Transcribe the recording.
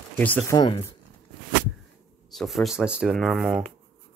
Here's the phone. So first let's do a normal.